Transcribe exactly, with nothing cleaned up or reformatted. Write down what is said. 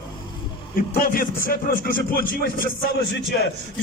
I powiedz, przeproś go, że błądziłeś przez całe życie. I